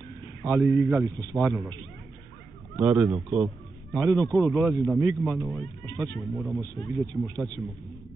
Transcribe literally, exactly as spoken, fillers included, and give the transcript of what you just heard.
Ali igrali smo stvarno loše. Naredno kolo? Naredno kolo dolazi nam Igman, ovaj, pa šta ćemo, moramo se, vidjet ćemo šta ćemo.